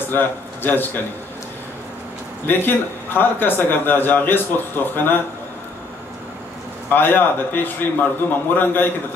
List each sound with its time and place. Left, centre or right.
0.1 s a man's voice: left
2.4 s a man's voice: left
6.9 s a man's voice: left